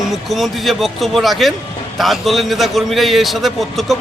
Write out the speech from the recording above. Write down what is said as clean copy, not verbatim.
মুখ্যমন্ত্রী যে বক্তব্য রাখেন তার দলের নেতাকর্মীরাই এর সাথে প্রত্যক্ষ।